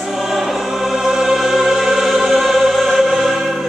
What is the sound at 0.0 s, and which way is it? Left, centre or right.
Music, centre.